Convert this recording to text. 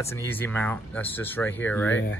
That's an easy mount. That's just right here, right? Yeah.